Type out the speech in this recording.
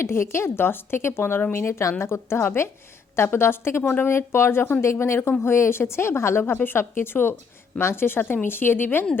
ঢেকে 10 থেকে 15 মিনিট রান্না করতে হবে। তারপর 10 থেকে 15 মিনিট পর যখন দেখবেন এরকম হয়ে এসেছে, ভালোভাবে সব কিছু মাংসের সাথে মিশিয়ে দিবেন।